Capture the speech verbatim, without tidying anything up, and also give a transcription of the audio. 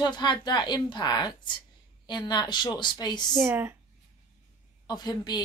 Have had that impact in that short space Yeah. of him being.